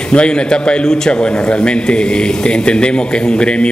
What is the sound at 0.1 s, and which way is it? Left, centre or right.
A man's voice, centre.